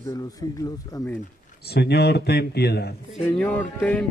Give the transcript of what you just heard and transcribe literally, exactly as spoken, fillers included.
De los siglos. Amén. Señor, ten piedad. Señor, ten